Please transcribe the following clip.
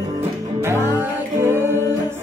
Bagus.